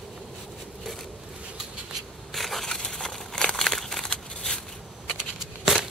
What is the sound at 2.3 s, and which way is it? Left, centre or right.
Crushing, centre.